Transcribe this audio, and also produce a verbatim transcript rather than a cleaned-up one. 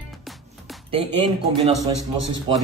Tem N combinações que vocês podem